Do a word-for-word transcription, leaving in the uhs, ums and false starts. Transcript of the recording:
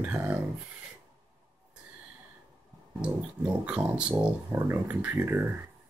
Have no, no console or no computer.